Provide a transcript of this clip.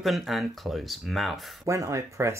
Open and close mouth. When I press